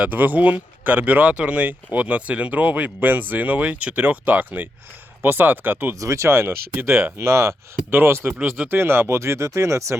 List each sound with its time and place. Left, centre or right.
0.0 s speech: right
6.0 s speech: right